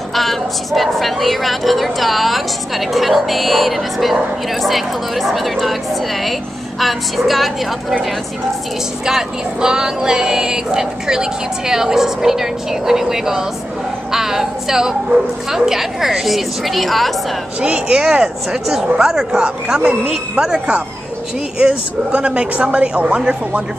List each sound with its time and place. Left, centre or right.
0.1 s a woman's voice: centre
6.8 s a woman's voice: centre
9.0 s a woman's voice: centre
17.6 s speech: centre
20.5 s speech: right